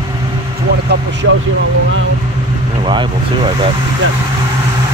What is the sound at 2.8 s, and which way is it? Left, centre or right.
Speech, centre.